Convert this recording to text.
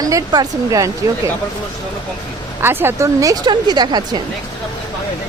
100% guarantee, ওকে। কাপড়গুলো সেগুলো complete. আচ্ছা, তো নেক্সট ওয়ান কি দেখাচ্ছেন? নেক্সট।